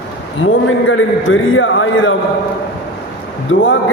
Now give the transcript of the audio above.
மூமின்களின் பெரிய ஆயுதம் துவா.